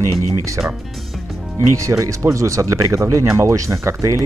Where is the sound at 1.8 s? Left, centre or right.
Right.